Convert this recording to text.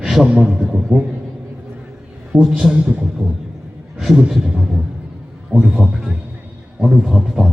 সম্মানিত করব, উৎসাহিত করব, শুভেচ্ছা জানাবো অনুভবকে, অনুভব পাল।